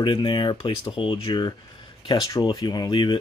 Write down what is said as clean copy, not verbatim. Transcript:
In there, a place to hold your Kestrel if you want to leave it.